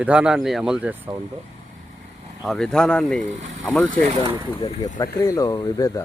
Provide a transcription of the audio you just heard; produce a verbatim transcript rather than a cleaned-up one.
విధానాన్ని అమలు చేస్తూ ఉందో, ఆ విధానాన్ని అమలు చేయడానికి జరిగే ప్రక్రియలో విభేదాలు.